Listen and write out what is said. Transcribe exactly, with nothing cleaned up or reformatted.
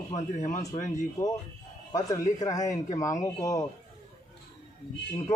मुख्यमंत्री हेमंत सोरेन जी को पत्र लिख रहे हैं, इनके मांगों को इंक्लूड।